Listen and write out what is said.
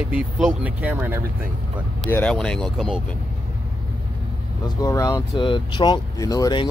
Be floating the camera and everything, but yeah, that one ain't gonna come open. Let's go around to trunk. You know it ain't.